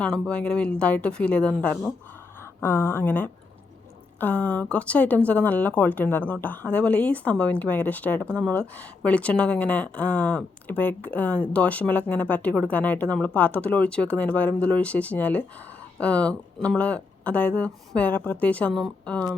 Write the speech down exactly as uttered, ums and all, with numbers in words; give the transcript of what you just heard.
കാണുമ്പോൾ ഭയങ്കര വലുതായിട്ട് ഫീൽ ചെയ്തിട്ടുണ്ടായിരുന്നു. അങ്ങനെ കുറച്ച് ഐറ്റംസൊക്കെ നല്ല ക്വാളിറ്റി ഉണ്ടായിരുന്നു കേട്ടോ. അതേപോലെ ഈ സംഭവം എനിക്ക് ഭയങ്കര ഇഷ്ടമായിട്ട്. അപ്പോൾ നമ്മൾ വെളിച്ചെണ്ണ ഒക്കെ ഇങ്ങനെ ഇപ്പോൾ എഗ് ദോശമേലൊക്കെ ഇങ്ങനെ പരട്ടി കൊടുക്കാനായിട്ട് നമ്മൾ പാത്രത്തിൽ ഒഴിച്ച് വെക്കുന്നതിന് പകരം ഇതിൽ ഒഴിച്ച് വെച്ച് കഴിഞ്ഞാൽ നമ്മൾ അതായത് വേറെ പ്രത്യേകിച്ചൊന്നും.